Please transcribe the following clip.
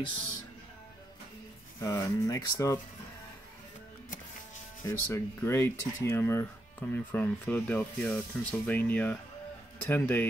Next up is a great TTMer coming from Philadelphia, Pennsylvania, 10-day